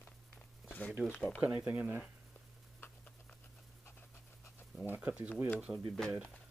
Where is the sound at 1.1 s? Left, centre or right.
Left.